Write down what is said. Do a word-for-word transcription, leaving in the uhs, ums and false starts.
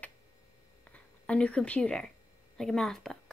A new computer, like a math book.